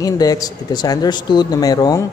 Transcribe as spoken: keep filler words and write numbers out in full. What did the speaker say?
Index, it is understood na mayroong